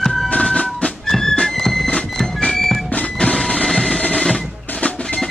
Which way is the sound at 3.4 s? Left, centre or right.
Centre.